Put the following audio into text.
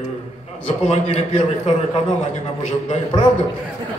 Заполонили первый, второй канал, они нам уже надоели. Правда?